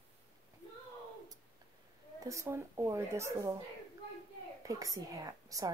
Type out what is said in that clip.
This one or this little pixie hat. Sorry.